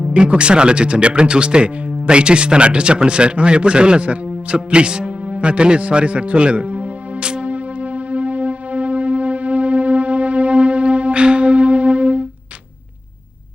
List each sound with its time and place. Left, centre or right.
0.0 s speech: right
7.4 s music: right